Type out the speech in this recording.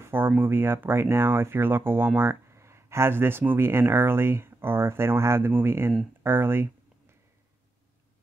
4 movie up right now if your local Walmart has this movie in early, or if they don't have the movie in early.